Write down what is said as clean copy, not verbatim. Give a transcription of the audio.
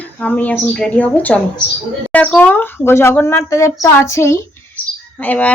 আমি এখন রেডি হবো, চলো। দেখো জগন্নাথ দেব তো আছেই, এবার।